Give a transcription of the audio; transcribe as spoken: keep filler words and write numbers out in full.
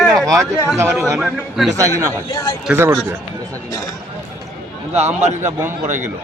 হয় যে খোঁচাবাড়ি হয় না, বেচা কিনা হয়। খেসাবাড়িতে। বেচা কিনা হয়। কিন্তু আমবাড়িটা বম পড়ে গেল।